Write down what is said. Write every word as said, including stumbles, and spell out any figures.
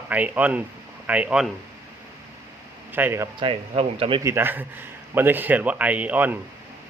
ไอออนไอออน ใช่เลยครับ ใช่ ถ้าผมจำไม่ผิดนะ มันจะเขียนว่าไอออน